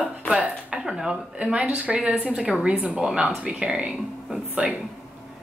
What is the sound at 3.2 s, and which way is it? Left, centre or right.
Speech, right.